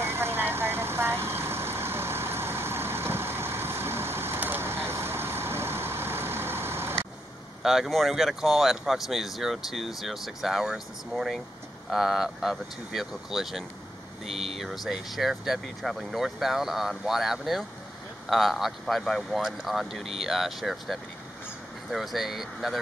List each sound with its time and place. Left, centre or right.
0.0 s vehicle: right
7.6 s speech: centre